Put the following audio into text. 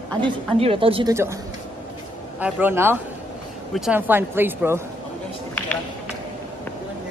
Andi udah tahu di situ, Cok. Alright, bro, now we're trying to find place, bro.